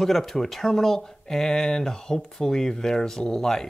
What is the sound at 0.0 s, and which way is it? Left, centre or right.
Speech, centre.